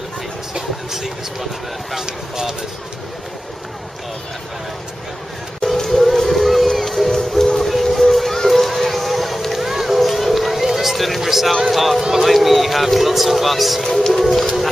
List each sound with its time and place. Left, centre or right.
0.6 s speech: centre
5.6 s music: centre
7.5 s a sound: centre
11.7 s speech: centre
12.0 s speech: centre
12.3 s speech: centre